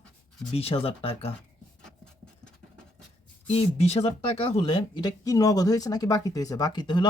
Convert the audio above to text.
20,000 টাকা। এই 20,000 টাকা হলে এটা কি নগদ হয়েছে নাকি বাকিতে হয়েছে? বাকিতে হলে।